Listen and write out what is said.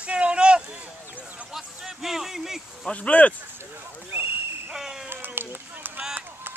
Shit on us. Me. Watch the blitz.